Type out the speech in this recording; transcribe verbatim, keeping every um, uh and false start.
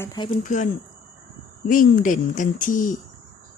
ให้เพื่อนๆวิ่งเด่นกันที่